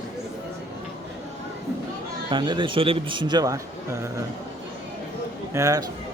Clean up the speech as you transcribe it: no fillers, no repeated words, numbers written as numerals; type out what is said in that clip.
Bende de şöyle bir düşünce var. Eğer